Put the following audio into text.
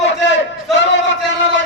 सर्व पक्षांना.